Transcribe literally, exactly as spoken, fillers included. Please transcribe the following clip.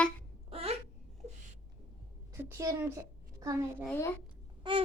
Tutuyorum kamerayı.